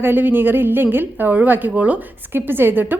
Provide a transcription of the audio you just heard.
കയ്യിൽ വിനീഗർ ഇല്ലെങ്കിൽ ഒഴിവാക്കിക്കോളൂ, സ്കിപ്പ് ചെയ്തിട്ടും.